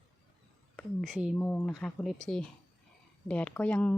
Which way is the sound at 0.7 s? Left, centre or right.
Centre.